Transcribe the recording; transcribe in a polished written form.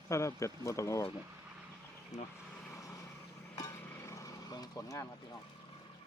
ถ้าเป็ดบ่ต้องเอาออกเนี่ย เนาะ เบิ่งผลงานครับพี่น้อง